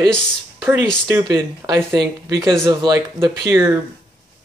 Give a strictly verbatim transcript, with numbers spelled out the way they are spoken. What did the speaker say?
It's pretty stupid, I think, because of like the pure